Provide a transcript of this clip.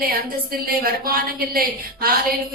அந்தஸ்து இல்லை, வருமானம் இல்லை. ஹalleluya.